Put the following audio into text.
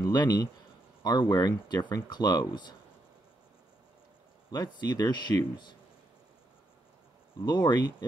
Lenny are wearing different clothes. Let's see their shoes. Lori